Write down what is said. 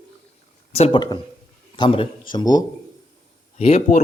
चल पटकन. थांब रे शंभू. हे पोर.